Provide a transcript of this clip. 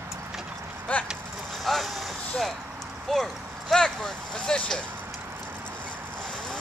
Back, up, set, forward, backward, position.